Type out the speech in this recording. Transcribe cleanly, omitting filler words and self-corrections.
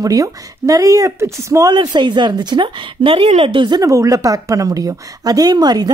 முடியும். நிறைய ஸ்மாலர் சைஸாக இருந்துச்சுன்னா நிறைய லட்டூஸை நம்ம உள்ளே பேக் பண்ண முடியும். அதே மாதிரி தான்.